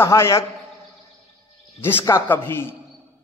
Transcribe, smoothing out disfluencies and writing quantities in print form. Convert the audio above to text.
सहायक जिसका कभी।